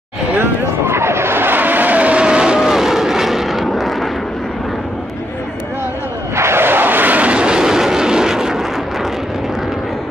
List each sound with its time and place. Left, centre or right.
0.4 s vehicle: right
2.2 s vehicle: centre
6.3 s vehicle: right; by 8.5 s centre